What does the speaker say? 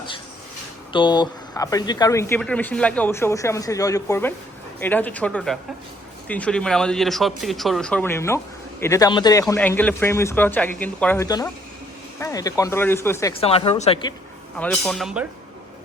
তো আপনার যদি কারো ইনকিউবেটর মেশিন লাগে, অবশ্যই অবশ্যই আমাদের সাথে যোগাযোগ করবেন। এটা হচ্ছে ছোটোটা, হ্যাঁ, 300 ডিমের আমাদের যেটা সব থেকে ছোটো, সর্বনিম্ন। এটাতে আমাদের এখন অ্যাঙ্গেলে ফ্রেম ইউজ করা হচ্ছে, আগে কিন্তু করা হতো না। হ্যাঁ, এটা কন্ট্রোলার ইউজ করেছে XM18 circuit. আমাদের ফোন নাম্বার।